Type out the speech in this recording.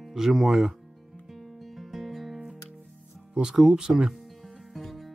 Сжимаю плоскогубцами.